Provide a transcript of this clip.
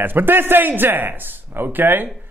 But this ain't jazz, okay?